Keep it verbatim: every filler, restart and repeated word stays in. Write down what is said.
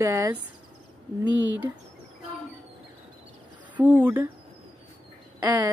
Dash need food.